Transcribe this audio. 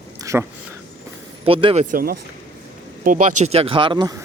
Що подивиться в нас, побачить, як гарно.